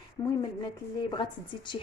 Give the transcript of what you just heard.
المهم البنات اللي بغات تزيد شي.